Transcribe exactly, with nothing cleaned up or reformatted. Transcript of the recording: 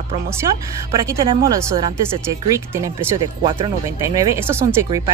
Promoción. Por aquí tenemos los desodorantes de Degree, que tienen precio de cuatro noventa y nueve. Estos son Degree.